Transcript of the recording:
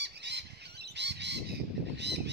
(no speech)